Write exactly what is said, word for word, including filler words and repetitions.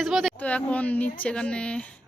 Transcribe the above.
তো এখন নিচ্ছে এখানে।